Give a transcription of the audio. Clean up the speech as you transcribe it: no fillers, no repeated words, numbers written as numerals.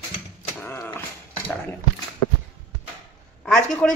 দাঁড়ান, আজকে করে।